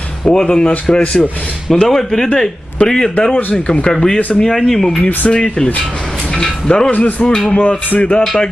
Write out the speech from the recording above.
Вот он наш красивый. Ну давай передай привет дорожникам, как бы если бы не они, мы бы не встретились. Дорожные службы молодцы, да, так.